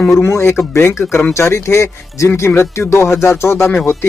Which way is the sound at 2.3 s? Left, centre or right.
Left.